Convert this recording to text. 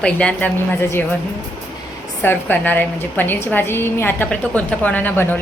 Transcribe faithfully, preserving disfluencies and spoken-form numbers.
पहिल्यांदा मी माझं जेवण सर्व करणार आहे. म्हणजे पनीरची भाजी मी आतापर्यंत कोणत्या पाहुण्यांना बनवले.